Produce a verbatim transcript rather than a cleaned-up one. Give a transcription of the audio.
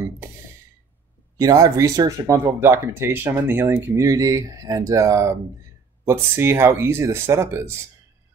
You know, I've researched, I've gone through all the documentation, I'm in the Helium community, and um, let's see how easy the setup is.